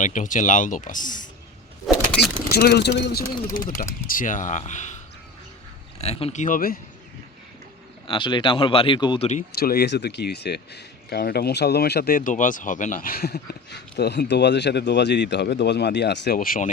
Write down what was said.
আরেকটা হচ্ছে লাল দোপাস। এই চলে গেল, চলে গেল, চলে গেল কবুতরটা। আচ্ছা, এখন কি হবে? আসলে এটা আমার বাড়ির কবুতরই চলে গেছে, তো কি হয়েছে, কারণ এটা মুসালদমের সাথে দোবাজ হবে না, তো দোবাজের সাথে দোবাজই দিতে হবে। দোবাজ মাদি আছে অবশ্য অনেক।